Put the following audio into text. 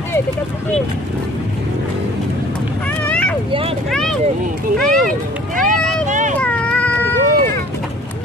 Dekat putih. Ya, dekat putih. Tunggu.